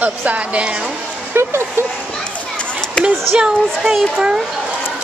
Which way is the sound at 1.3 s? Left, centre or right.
Right.